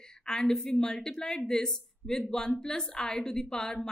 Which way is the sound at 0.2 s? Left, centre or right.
Centre.